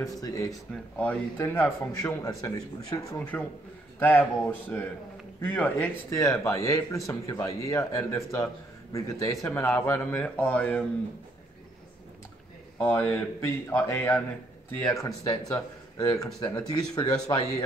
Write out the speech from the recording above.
I x'ene. Og i den her funktion, altså en eksponentiel funktion, der er vores y og x, det er variable, som kan variere alt efter hvilke data man arbejder med, og b og a'erne, det er konstanter. De kan selvfølgelig også variere.